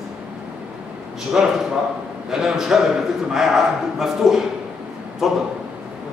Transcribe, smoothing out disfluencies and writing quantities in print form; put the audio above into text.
مش هتعرف تكتب عقد، لأن أنا مش هقبل انك تكتب معايا عقد مفتوح. اتفضل.